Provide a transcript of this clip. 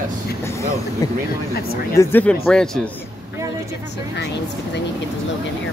No, the green line is I'm sorry. There's different branches. I need to get to Hines because I need to get to Logan.